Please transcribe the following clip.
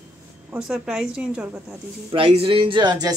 और sir price range और बता दीजिए। प्राइस रेंज जैसे।